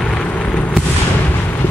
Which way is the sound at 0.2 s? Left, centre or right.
Left.